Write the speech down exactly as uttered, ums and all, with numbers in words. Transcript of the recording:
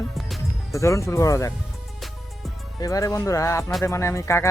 তো চলুন শুরু করা যাক। এবারে বন্ধুরা, আপনাদের মানে আমি কাকা।